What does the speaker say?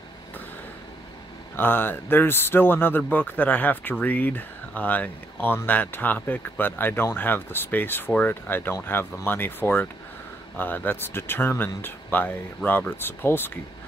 There's still another book that I have to read on that topic, but I don't have the space for it. I don't have the money for it. That's Determined by Robert Sapolsky.